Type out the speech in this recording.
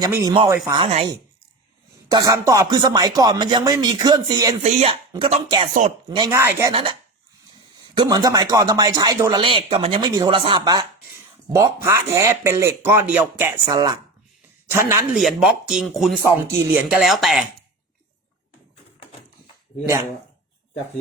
ยังไม่มีหม้อไฟฟ้าไง ก็คำตอบคือสมัยก่อนมันยังไม่มีเครื่อง CNC อ่ะมันก็ต้องแกะสดง่ายๆ แค่นั้นอ่ะ ก็เหมือนสมัยก่อนทำไมใช้โทรเลขก็มันยังไม่มีโทรศัพท์อะ บล็อกพระแท้เป็นเหล็กก้อนเดียวแกะสลัก ฉะนั้นเหรียญบล็อกจริงคุณส่องกี่เหรียญก็แล้วแต่ เนี่ย จับ